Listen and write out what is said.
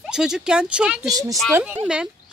Çocukken çok düşmüştüm. Değil mi?